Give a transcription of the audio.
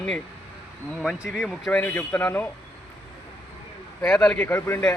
అన్ని మంచివి ముఖ్యమైనవి చెప్తున్నాను. పేదలకి కడుపు నిండే.